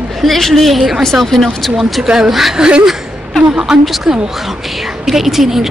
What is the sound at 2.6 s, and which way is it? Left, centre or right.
A woman's voice, right.